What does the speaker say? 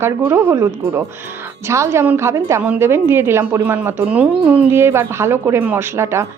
গুঁড়ো, হলুদ গুঁড়ো। ঝাল যেমন খাবেন তেমন দেবেন। দিয়ে দিলাম পরিমাণ মতো নুন। নুন দিয়ে এবার ভালো করে মশলাটা।